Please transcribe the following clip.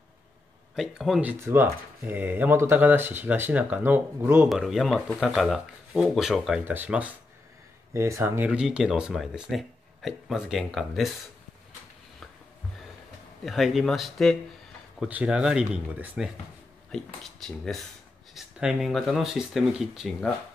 はい、本日は、大和高田市東中のグローバル大和高田をご紹介いたします。3LDK のお住まいですね。はい、まず玄関です。で入りまして、こちらがリビングですね。はい、キッチンです。対面型のシステムキッチンが。